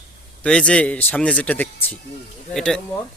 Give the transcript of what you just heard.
তো এই যে সামনে যেটা দেখছি এটা।